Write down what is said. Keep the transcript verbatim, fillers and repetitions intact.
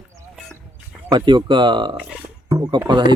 ప్రతి ఒక్క ఒక పదహైదు.